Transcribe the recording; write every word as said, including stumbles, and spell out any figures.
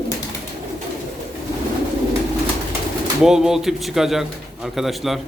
Bol bol tip çıkacak arkadaşlar.